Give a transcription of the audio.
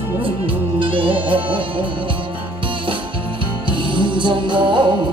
인정고.